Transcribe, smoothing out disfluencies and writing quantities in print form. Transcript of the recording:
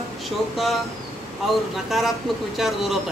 शोक और नकारात्मक विचार दूर होता है।